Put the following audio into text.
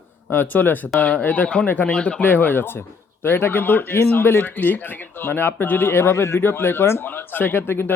চলে আসে। এই দেখুন, এখানে কিন্তু প্লে হয়ে যাচ্ছে। তো এটা কিন্তু ইনভ্যালিড ক্লিক, মানে আপনি যদি এভাবে ভিডিও প্লে করেন সেক্ষেত্রে কিন্তু।